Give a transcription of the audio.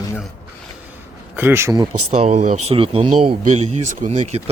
Кришу ми поставили абсолютно нову, бельгійську, не китайську.